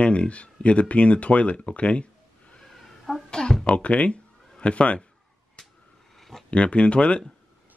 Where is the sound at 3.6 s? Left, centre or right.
Left.